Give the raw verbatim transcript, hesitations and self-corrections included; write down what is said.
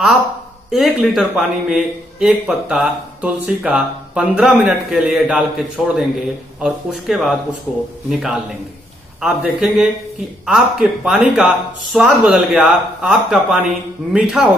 आप एक लीटर पानी में एक पत्ता तुलसी का पंद्रह मिनट के लिए डाल के छोड़ देंगे और उसके बाद उसको निकाल लेंगे। आप देखेंगे कि आपके पानी का स्वाद बदल गया, आपका पानी मीठा हो।